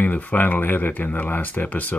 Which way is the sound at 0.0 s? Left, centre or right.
Left.